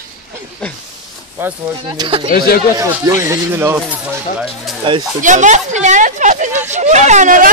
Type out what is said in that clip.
Passt heute nicht. Ist ja gut. Junge, wir nehmen auf. Ja, was? Mit 21 in die Schule, oder?